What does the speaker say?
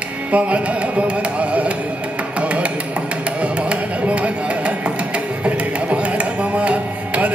(no speech)